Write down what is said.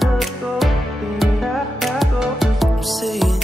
I'm saying.